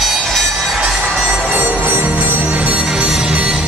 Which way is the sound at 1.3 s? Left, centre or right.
Right.